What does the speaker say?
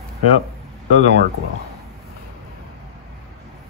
Yep, doesn't work well.